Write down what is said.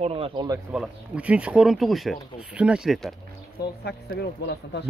Qorin oldagisi bolasi. Uchinchi qorin tug'ishi. Suti necha litr? Soat 8 ta beryapti bolasidan.